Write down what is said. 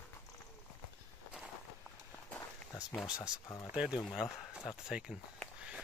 That's more Sasapalma. They're doing well. After taking